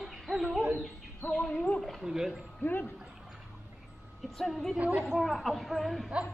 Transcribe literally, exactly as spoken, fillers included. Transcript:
Hello. How are you? Good. Good. It's a video for our friend.